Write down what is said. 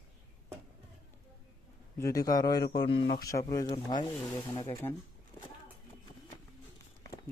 যদি কারো এরকম নকশা প্রয়োজন হয়, এই এখানে দেখেন।